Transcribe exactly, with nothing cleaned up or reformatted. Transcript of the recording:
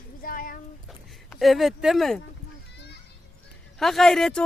Bir de ayağımı Evet, değil mi? Ha gayret.